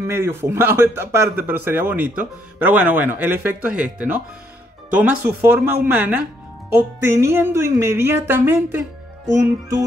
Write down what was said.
Medio fumado esta parte, pero sería bonito. Pero bueno, el efecto es este, ¿no? Toma su forma humana, obteniendo inmediatamente un turno.